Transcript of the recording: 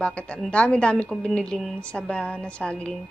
Bakit ang dami-dami kong biniling saba na saging.